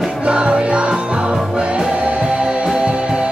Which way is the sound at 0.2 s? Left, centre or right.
Right.